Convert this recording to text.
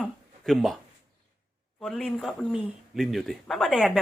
คึมบ่ ฝนลินก็มันมี ลิ้นอยู่ติ มันบ่แดดแบบ